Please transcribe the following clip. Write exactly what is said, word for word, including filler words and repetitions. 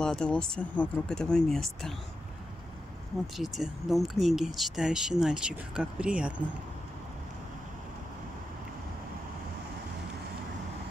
Складывался вокруг этого места. Смотрите, дом книги, читающий Нальчик. Как приятно.